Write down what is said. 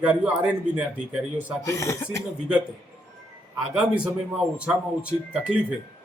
અધિકારીઓ, આરએનબીના અધિકારીઓ સાથે બેસીને વિગતે આગામી સમયમાં ઓછામાં ઓછી તકલીફે.